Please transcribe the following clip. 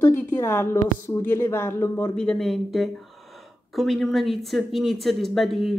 Di tirarlo su, di elevarlo morbidamente, come in un inizio di sbadiglio.